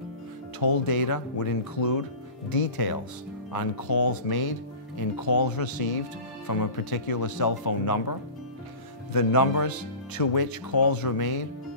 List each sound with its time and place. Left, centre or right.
0.6 s speech: left
4.1 s speech: left
9.1 s speech: left